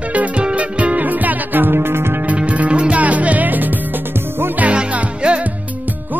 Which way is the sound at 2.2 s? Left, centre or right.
Right.